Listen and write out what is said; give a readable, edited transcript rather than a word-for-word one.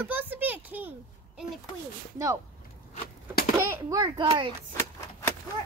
Supposed to be a king and a queen. No. We're guards.